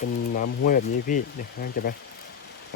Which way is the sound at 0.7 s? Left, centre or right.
Left.